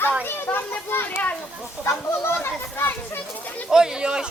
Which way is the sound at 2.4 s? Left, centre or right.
Left.